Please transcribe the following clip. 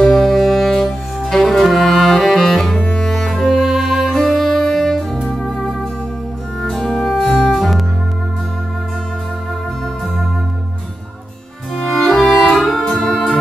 (no speech)